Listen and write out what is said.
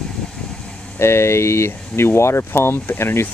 A new water pump and a new